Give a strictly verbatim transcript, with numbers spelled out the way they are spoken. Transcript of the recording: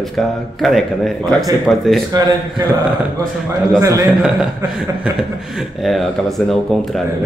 Ficar careca, né? É claro que você pode ter. Os carecas que ela gosta mais, mas é lenda, né? É, acaba sendo o contrário, né?